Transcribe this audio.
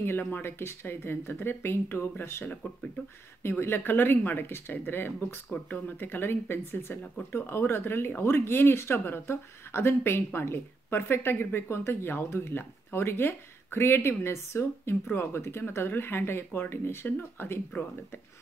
ಎಲ್ಲ ಮಾಡೋಕ್ಕೆ ಇಷ್ಟ ಇದೆ ಅಂತಂದರೆ ಪೇಂಟು, ಬ್ರಷ್ ಎಲ್ಲ ಕೊಟ್ಬಿಟ್ಟು ನೀವು, ಇಲ್ಲ ಕಲರಿಂಗ್ ಮಾಡೋಕ್ಕೆ ಇಷ್ಟ ಇದ್ದರೆ ಬುಕ್ಸ್ ಕೊಟ್ಟು ಮತ್ತು ಕಲರಿಂಗ್ ಪೆನ್ಸಿಲ್ಸ್ ಎಲ್ಲ ಕೊಟ್ಟು ಅವರು ಅದರಲ್ಲಿ ಅವ್ರಿಗೇನು ಇಷ್ಟ ಬರುತ್ತೋ ಅದನ್ನು ಪೇಂಟ್ ಮಾಡಲಿ. ಪರ್ಫೆಕ್ಟಾಗಿರಬೇಕು ಅಂತ ಯಾವುದೂ ಇಲ್ಲ. ಅವರಿಗೆ ಕ್ರಿಯೇಟಿವ್ನೆಸ್ಸು ಇಂಪ್ರೂವ್ ಆಗೋದಕ್ಕೆ ಮತ್ತು ಅದರಲ್ಲಿ ಹ್ಯಾಂಡ್ I ಕೋಆರ್ಡಿನೇಷನ್ನು ಅದು ಇಂಪ್ರೂವ್ ಆಗುತ್ತೆ.